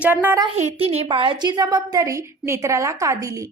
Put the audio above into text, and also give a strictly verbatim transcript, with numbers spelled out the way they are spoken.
विचारणार आहे, तिने बाळाची जबाबदारी नेत्राला का दिली?